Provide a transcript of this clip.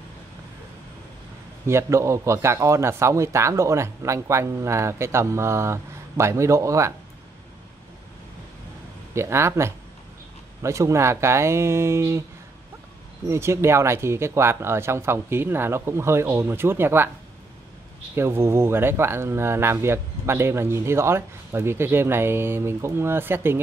Nhiệt độ của card on là 68 độ này, loanh quanh là cái tầm 70 độ các bạn. Điện áp này. Nói chung là cái chiếc Dell này thì cái quạt ở trong phòng kín là nó cũng hơi ồn một chút nha các bạn. Kêu vù vù cả đấy, các bạn làm việc ban đêm là nhìn thấy rõ đấy. Bởi vì cái game này mình cũng setting.